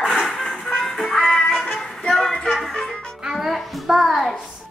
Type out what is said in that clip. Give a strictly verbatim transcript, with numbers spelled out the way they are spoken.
I don't want to I want bars.